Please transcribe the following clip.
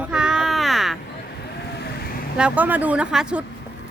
ค่ะ เราก็มาดูนะคะชุด